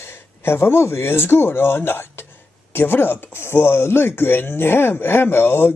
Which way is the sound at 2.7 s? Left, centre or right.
Left.